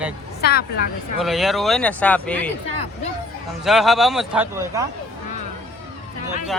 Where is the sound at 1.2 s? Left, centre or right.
Centre.